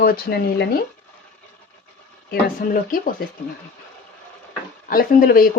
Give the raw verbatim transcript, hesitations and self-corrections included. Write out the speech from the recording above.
వచ్చిన నీళ్ళని ఈ రసంలోకి పోసేస్తున్నాను. అలసందలు వేయకుండా.